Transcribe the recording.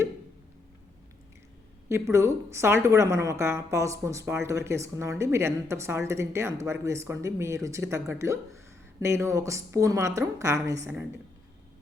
ఇప్పుడు సాల్ట్ కూడా మనం ఒక పావు స్పూన్ సాల్ట్ వరకు వేసుకుందామండి. మీరు ఎంత సాల్ట్ తింటే అంతవరకు వేసుకోండి, మీ రుచికి తగ్గట్లు. నేను ఒక స్పూన్ మాత్రం కారం వేసానండి.